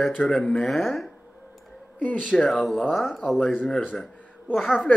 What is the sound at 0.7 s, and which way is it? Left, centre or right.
Speech, centre.